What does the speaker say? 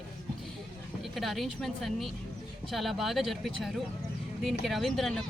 ఇక్కడ అరేంజ్మెంట్స్ అన్నీ చాలా బాగా జరిపించారు. దీనికి రవీంద్ర అన్నకు.